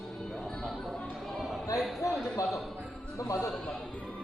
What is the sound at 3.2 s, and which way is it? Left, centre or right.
Music, left.